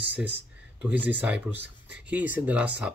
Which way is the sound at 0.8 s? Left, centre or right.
Centre.